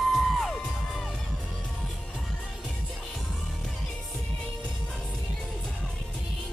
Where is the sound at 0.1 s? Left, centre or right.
Centre.